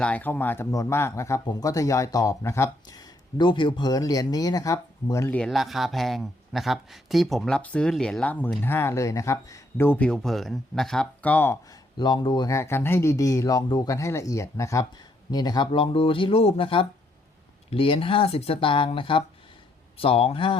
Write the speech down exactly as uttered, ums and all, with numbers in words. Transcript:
ไลน์เข้ามาจำนวนมากนะครับ ผมก็ทยอยตอบนะครับ ดูผิวเผินเหรียญนี้นะครับ เหมือนเหรียญราคาแพงนะครับ ที่ผมรับซื้อเหรียญละ หมื่นห้าพัน เลยนะครับ ดูผิวเผินนะครับ ก็ลองดูกันให้ดีๆ ลองดูกันให้ละเอียดนะครับ นี่นะครับ ลองดูที่รูปนะครับ เหรียญห้าสิบ สตางค์นะครับ สองห้า